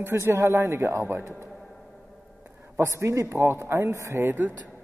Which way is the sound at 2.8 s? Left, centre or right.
Right.